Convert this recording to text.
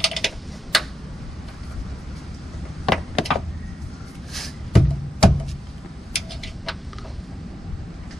(no speech)